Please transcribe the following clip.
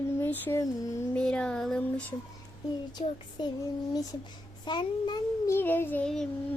Gülmüşüm, bir ağlamışım, bir çok sevinmişim. Senden bir özelim.